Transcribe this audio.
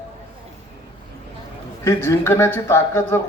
ही जिंकण्याची ताकद जर.